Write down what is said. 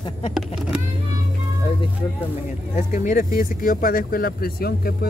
Ay, discúlpeme, gente. Es que mire, fíjese que yo padezco de la presión. ¿Qué puedo?